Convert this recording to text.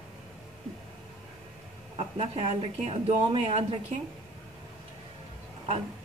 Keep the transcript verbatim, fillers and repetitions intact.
अपना ख्याल रखें और दुआ में याद रखें।